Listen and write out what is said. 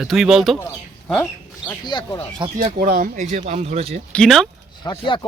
তুই বলতো। হ্যাঁ, সাতিয়া কোরাম, এই যে আম ধরেছে। কি নাম? সাতিয়া।